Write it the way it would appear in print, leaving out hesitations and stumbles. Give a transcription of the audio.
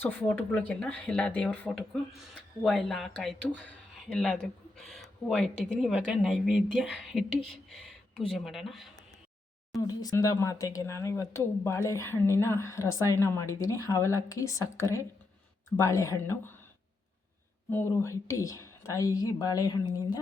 So ಫೋಟೋಗಳಿಗೆಲ್ಲ, ಎಲ್ಲ ದೇವ್ರ ಫೋಟೋಕ್ಕೂ ಹೂವು ಎಲ್ಲ ಹಾಕಾಯಿತು. ಎಲ್ಲದಕ್ಕೂ ಹೂವು ಇಟ್ಟಿದ್ದೀನಿ. ಇವಾಗ ನೈವೇದ್ಯ ಇಟ್ಟು ಪೂಜೆ ಮಾಡೋಣ. ನೋಡಿ, ಸ್ಕಂದ ಮಾತೆಗೆ ನಾನು ಇವತ್ತು ಬಾಳೆಹಣ್ಣಿನ ರಸಾಯನ ಮಾಡಿದ್ದೀನಿ. ಅವಲಕ್ಕಿ, ಸಕ್ಕರೆ, ಬಾಳೆಹಣ್ಣು ಮೂರು ಇಟ್ಟು ತಾಯಿಗೆ ಬಾಳೆಹಣ್ಣಿನಿಂದ.